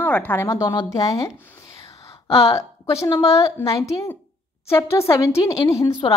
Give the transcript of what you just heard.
और 18वां दोनों अध्याय हैं। Question number 19, chapter 17 in Hind Swaraj.